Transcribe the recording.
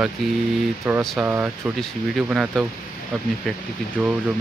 बाकी थोड़ा सा छोटी सी वीडियो बनाता हूँ अपनी फैक्ट्री की जो जो।